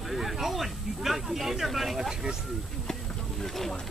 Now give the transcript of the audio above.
Owen, you got to get in there, buddy.